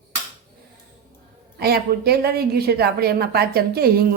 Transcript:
અહીંયા આપણું તેલ આવી ગયું છે, તો આપણે એમાં 5 ચમચી હિંગ.